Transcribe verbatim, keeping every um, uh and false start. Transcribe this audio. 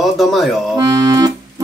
Dó maior.